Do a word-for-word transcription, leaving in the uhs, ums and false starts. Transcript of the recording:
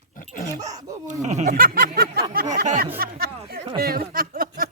แม่บ้าบ่บ่